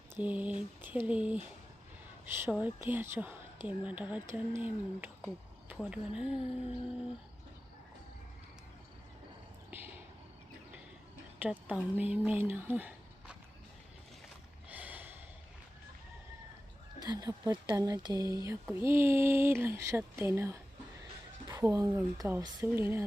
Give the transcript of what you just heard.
Chị thiết li soi bia cho chị mà đó cho nên muốn cho cụ phua đua nó ra tàu mê mê nó ta nó bớt ta nó chị có quỷ lần sát tiền nó phua gần cầu xử lý nó.